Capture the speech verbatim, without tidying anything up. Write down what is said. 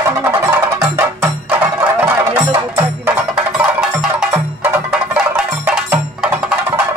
അതിനെന്താ കൂട്ടിലാക്കിനെ.